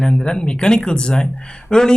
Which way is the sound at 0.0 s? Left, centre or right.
Centre.